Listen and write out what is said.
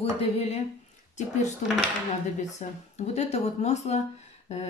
Выдавили. Теперь что мне понадобится? Вот это вот масло.